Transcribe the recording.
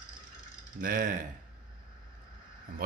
네.